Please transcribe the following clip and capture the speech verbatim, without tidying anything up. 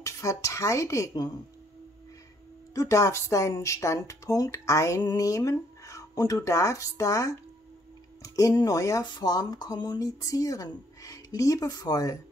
Verteidigen. Du darfst deinen Standpunkt einnehmen und du darfst da in neuer Form kommunizieren. Liebevoll.